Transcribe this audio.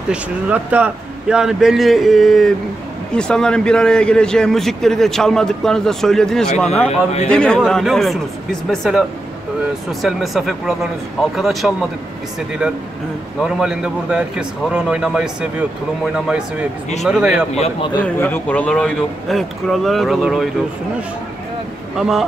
Gerçekleştirdiniz. Hatta yani belli insanların bir araya geleceği müzikleri de çalmadıklarınızı da söylediniz bana. Öyle. Değil mi? Abi bir de ne var biliyor Yani, evet. musunuz? Biz mesela sosyal mesafe kurallarını halkada çalmadık istediler. Normalinde burada herkes horon oynamayı seviyor, tulum oynamayı seviyor. Biz bunları da yapmadık. Yapmadık. Evet, uyduk, oralara uyduk. Evet, kurallara da uyduk Oralara uyduk. diyorsunuz. Ama